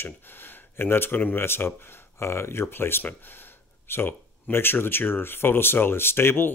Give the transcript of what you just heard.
And that's going to mess up your placement. So make sure that your photocell is stable.